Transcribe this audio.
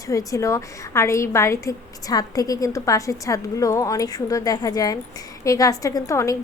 হয়েছিল। আর এই বাড়ি থেকে ছাদ থেকে কিন্তু পাশের ছাদগুলো অনেক সুন্দর দেখা যায়। এই গাছটা কিন্তু অনেক।